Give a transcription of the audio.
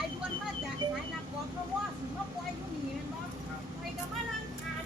ด่วนมาจากสายลับกทมสิมาปล่อยอยู่นี่แม่นบ่ ไปก็มานั่งทา